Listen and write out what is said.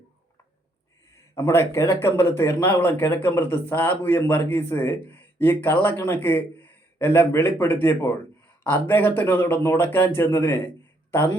നമ്മുടെ കിഴക്കമ്പലത്ത്, എറണാകുളം കിഴക്കമ്പലത്ത് സാബു എം വർഗീസ് ഈ കള്ളക്കണക്ക് എല്ലാം വെളിപ്പെടുത്തിയപ്പോൾ അദ്ദേഹത്തിനോട് നുടക്കാൻ ചെന്നതിന്.